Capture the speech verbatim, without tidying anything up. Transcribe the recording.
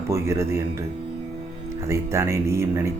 போகிறது என்று. அதைத்தானே நீயும் நினைத்து.